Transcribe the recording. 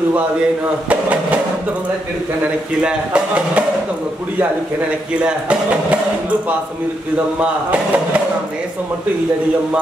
ரூபா வேணும். மத்தவங்களை கெடுக்க நினைக்கல, மத்தவங்க குடியாளிக்க நினைக்கல. அன்பு பாசம் இருக்குதம்மா, நான் நேசம் மட்டும் இல்லடி அம்மா.